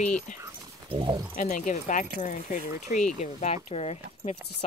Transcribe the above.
And then give it back to her and trade her a treat, give it back to her. If it's a